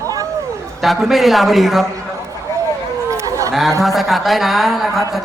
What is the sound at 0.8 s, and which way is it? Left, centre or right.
A man's voice, centre.